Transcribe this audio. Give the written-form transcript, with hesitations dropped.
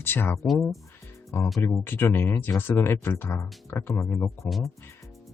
설치하고 그리고 기존에 제가 쓰던 앱들 다 깔끔하게 넣고.